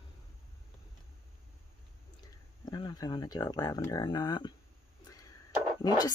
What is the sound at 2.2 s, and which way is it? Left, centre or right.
Speech, centre.